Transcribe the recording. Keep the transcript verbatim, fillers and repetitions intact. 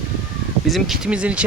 Bizim kitimizin içerisinde